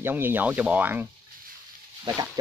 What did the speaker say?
Giống như nhổ cho bò ăn, ta cắt.